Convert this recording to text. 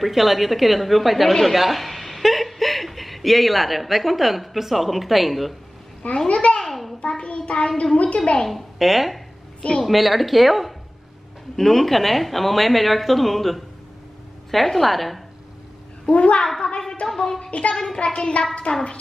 Porque a Larinha tá querendo ver o pai dela jogar. E aí, Lara, vai contando pro pessoal como que tá indo. Tá indo bem, o papi tá indo muito bem. É? Sim. Melhor do que eu? Nunca, né? A mamãe é melhor que todo mundo. Certo, Lara? Uau, o papai foi tão bom. Ele tava indo pra aquele lado que tava.